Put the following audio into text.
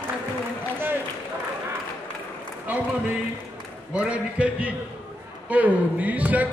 Ọmọ mi Mọ́rẹ́níkejì ò ní sẹ́kọ̀.